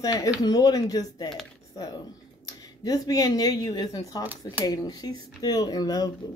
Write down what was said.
It's more than just that. So just being near you is intoxicating. She's still in love with